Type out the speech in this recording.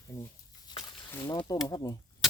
อันนี้หน่อต้มครับนี่